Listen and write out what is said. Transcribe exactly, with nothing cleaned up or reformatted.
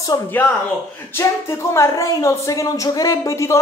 Andiamo? Gente come Reynolds che non giocherebbe titolare.